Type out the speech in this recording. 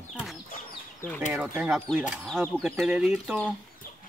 Pero tenga cuidado porque este dedito.